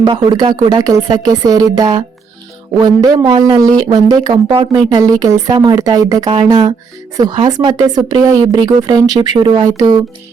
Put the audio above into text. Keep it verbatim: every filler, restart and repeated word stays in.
ಎಂಬ ಹುಡುಗ ಕೂಡ ಕೆಲಸಕ್ಕೆ ಸೇರಿದ್ದ. ಒಂದೇ ಮಾಲ್ನಲ್ಲಿ, ಒಂದೇ ಕಂಪಾರ್ಟ್ಮೆಂಟ್ನಲ್ಲಿ ಕೆಲಸ ಮಾಡ್ತಾ ಇದ್ದ ಕಾರಣ ಸುಹಾಸ್ ಮತ್ತೆ ಸುಪ್ರಿಯಾ ಇಬ್ಬರಿಗೂ ಫ್ರೆಂಡ್ಶಿಪ್ ಶುರುವಾಯಿತು.